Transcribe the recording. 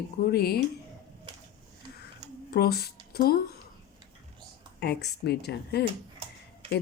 করি প্রস্থ x metre, হ্যাঁ।